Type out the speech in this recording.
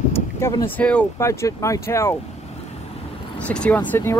Governors Hill Budget Motel, 61 Sydney.